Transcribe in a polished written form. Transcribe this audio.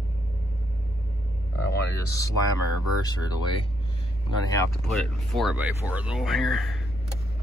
I don't want to just slam my reverse right away. I'm gonna have to put it in 4x4 though here.